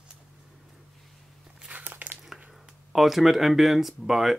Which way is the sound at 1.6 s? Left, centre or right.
Right.